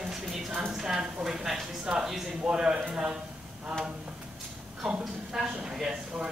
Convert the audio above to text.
We need to understand before we can actually start using water in a competent fashion, I guess, or